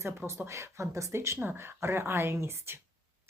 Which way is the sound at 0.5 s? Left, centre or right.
Right.